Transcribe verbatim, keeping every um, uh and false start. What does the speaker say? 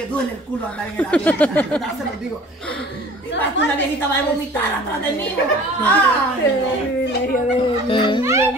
Me duele el culo andar en el avión, ya se los digo. Y más que una viejita va a vomitar atrás de mí. Ay, Qué privilegio de venir.